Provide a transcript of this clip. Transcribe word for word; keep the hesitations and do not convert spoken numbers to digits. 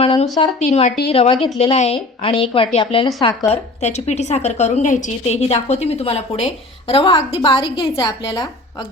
प्रमाणानुसार तीन वाटी रवा घेतलेला आहे आणि एक वाटी आपल्याला साखर, त्याची पिठी साखर करून घ्यायची, तेही दाखवते मी तुम्हाला पुढे. रवा अगदी बारीक घ्यायचा आहे आपल्याला.